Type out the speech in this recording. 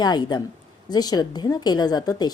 इदम, जे श्रद्धेनं केलं जातं ते.